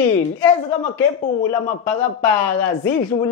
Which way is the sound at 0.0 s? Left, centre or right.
Centre.